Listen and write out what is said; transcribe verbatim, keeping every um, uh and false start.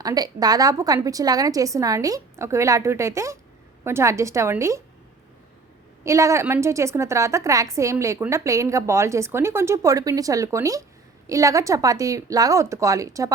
అంటే దాదాపు కనిపించేలాగానే చేస్తున్నా అండి. ఒకవేళ అటు ఇటు అయితే కొంచెం అడ్జస్ట్ అవ్వండి. ఇలాగ మంచిగా చేసుకున్న తర్వాత క్రాక్స్ ఏం లేకుండా ప్లెయిన్గా బాల్ చేసుకొని కొంచెం పొడిపిండి చల్లుకొని ఇలాగ చపాతీ లాగా ఒత్తుకోవాలి. చపాతీ.